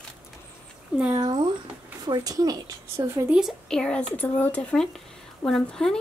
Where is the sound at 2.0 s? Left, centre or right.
Right.